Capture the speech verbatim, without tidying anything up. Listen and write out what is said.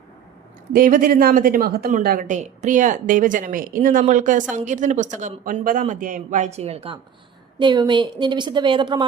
ദൈവതിരുനാമത്തിന്റെ മഹത്വമുണ്ടാകട്ടെ. പ്രിയ ദൈവജനമേ, ഇന്ന് നമ്മൾക്ക് സങ്കീർത്തന പുസ്തകം ഒൻപതാം അധ്യായം വായിച്ചു കേൾക്കാം. ദൈവമേ, നിന്റെ വിശുദ്ധ വേദപ്രമാ.